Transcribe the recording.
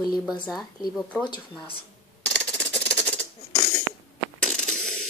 Вы либо за, либо против нас.